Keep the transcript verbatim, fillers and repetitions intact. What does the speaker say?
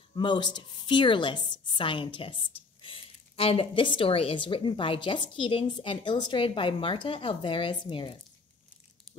Most Fearless Scientist. And this story is written by Jess Keatings and illustrated by Marta Alvarez Miro.